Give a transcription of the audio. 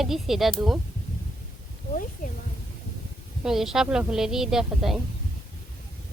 দিছে দাদু। ওই যে শাপলা ফুলেরই দেখা যায়।